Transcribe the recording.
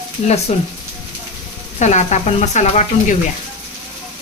लसूण. चला, आता आपण मसाला वाटून घेऊया.